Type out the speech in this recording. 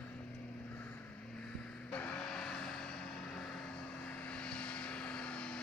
(no speech)